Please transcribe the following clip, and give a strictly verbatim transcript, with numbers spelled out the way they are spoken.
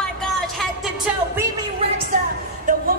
My gosh, head to toe, Bebe Rexha, the woman.